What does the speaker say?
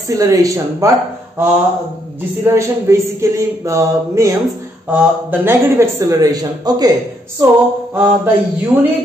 Acceleration, but deceleration basically means the negative acceleration. Okay, so the unit.